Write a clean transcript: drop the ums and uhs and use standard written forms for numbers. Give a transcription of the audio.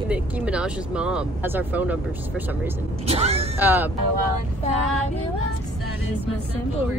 Nicki Minaj's mom has our phone numbers for some reason. I want fabulous, that is my simple.